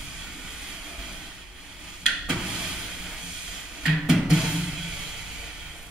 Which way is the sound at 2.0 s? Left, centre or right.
Centre.